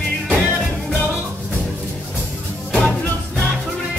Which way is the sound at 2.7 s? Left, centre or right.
Centre.